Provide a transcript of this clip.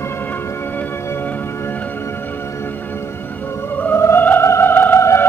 (no speech)